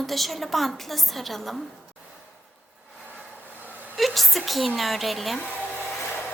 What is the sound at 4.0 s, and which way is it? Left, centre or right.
A woman's voice, centre.